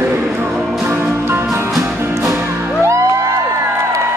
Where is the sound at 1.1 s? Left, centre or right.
Right.